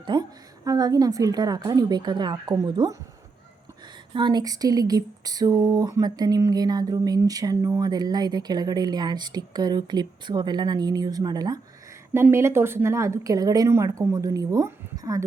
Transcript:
ಹಾಗಾಗಿ ನಾನು ಫಿಲ್ಟರ್ ಹಾಕಲ್ಲ, ನೀವು ಬೇಕಾದರೆ ಹಾಕ್ಕೊಬೋದು. ನೆಕ್ಸ್ಟ್ ಇಲ್ಲಿ ಗಿಫ್ಟ್ಸು ಮತ್ತು ನಿಮಗೇನಾದರೂ ಮೆನ್ಷನ್ನು ಅದೆಲ್ಲ ಇದೆ ಕೆಳಗಡೆ. ಇಲ್ಲಿ add sticker, clips ಅವೆಲ್ಲ ನಾನು ಏನು ಯೂಸ್ ಮಾಡಲ್ಲ. ನಾನು ಮೇಲೆ ತೋರಿಸಿದ್ನಲ್ಲ, ಅದು ಕೆಳಗಡೆನೂ ಮಾಡ್ಕೊಬೋದು ನೀವು ಅದು.